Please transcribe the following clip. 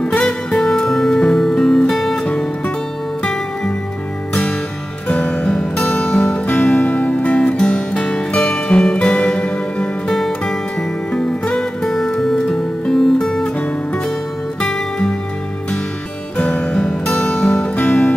(no speech)